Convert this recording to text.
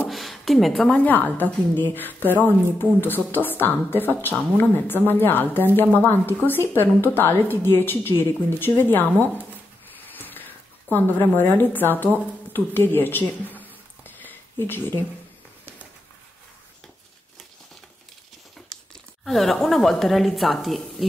Di mezza maglia alta, quindi per ogni punto sottostante facciamo una mezza maglia alta e andiamo avanti così per un totale di 10 giri, quindi ci vediamo quando avremo realizzato tutti e 10 i giri. Allora, una volta realizzati